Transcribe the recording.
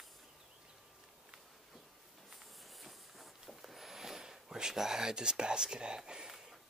Where should I hide this basket at?